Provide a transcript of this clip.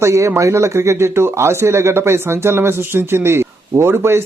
ఏ మహిళల క్రికెట్ జట్టు ఆస్ట్రేలియా గడ్డపై సంచలనమే సృష్టించింది. ఓడిపోయే.